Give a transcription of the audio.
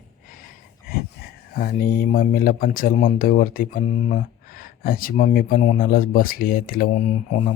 आणि मम्मीला पण चल म्हणतोय वरती, पण अंशी मम्मी पण उन्हालाच बसली आहे. तिला उन्हा.